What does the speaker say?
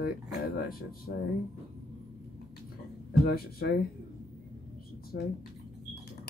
As I should say.